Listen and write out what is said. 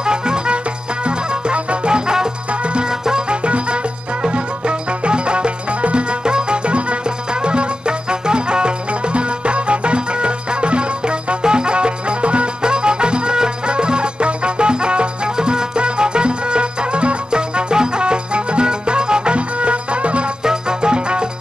(no speech)